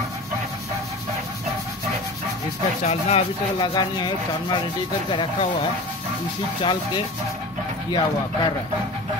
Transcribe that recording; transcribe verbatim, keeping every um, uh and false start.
इसका चालना अभी तक लगा नहीं है, चालना रेडी करके रखा हुआ है, इसी चाल के किया हुआ कर रहा है।